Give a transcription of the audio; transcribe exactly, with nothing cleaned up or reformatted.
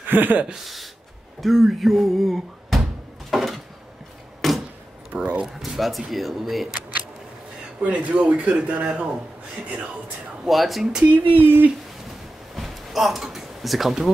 Do you? Bro, it's about to get lit. We're gonna do what we could have done at home in a hotel. Watching T V. Oh, Is it comfortable?